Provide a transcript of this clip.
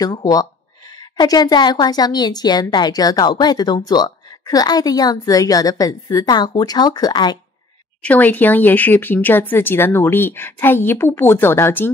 生活。他站在画像面前，摆着搞怪的动作，可爱的样子惹得粉丝大呼超可爱。陈伟霆也是凭着自己的努力，才一步步走到今。